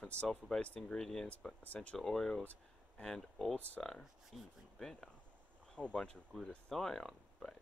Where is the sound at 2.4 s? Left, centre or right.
Centre.